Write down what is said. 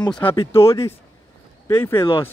Os raptores bem velozes.